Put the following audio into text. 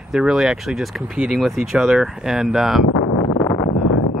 They're really actually just competing with each other, and